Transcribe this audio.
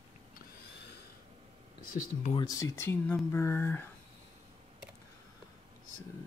System board CT number.